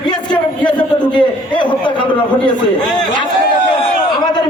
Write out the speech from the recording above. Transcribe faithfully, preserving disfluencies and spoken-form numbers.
BSF BSF ঢুকিয়ে এই হত্যাকাণ্ডটা ঘটিয়েছে। আজকে দেখেন আমাদের।